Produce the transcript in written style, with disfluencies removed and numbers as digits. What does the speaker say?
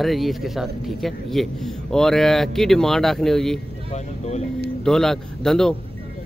है जी इसके साथ, ठीक है ये। और की डिमांड आखने हो जी? 2 लाख। दंदो?